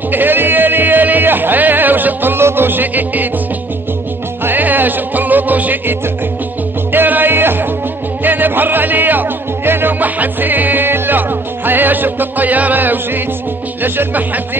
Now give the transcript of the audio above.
يلي يلي يلي يا وجبت اللوط وجيت، يا جبت اللوط وجيت، يا ريح أنا بحر عليا أنا وما حسيت، لا حيا جبت الطيارة وجيت لا جد ما حدي.